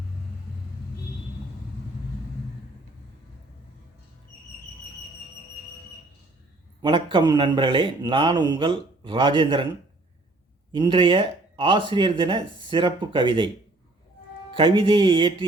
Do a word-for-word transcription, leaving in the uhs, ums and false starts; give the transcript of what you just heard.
வணக்கம் நண்பர்களே, நான் உங்கள் ராஜேந்திரன். இன்றைய ஆசிரியர் தின சிறப்பு கவிதை. கவிதையை இயற்றி.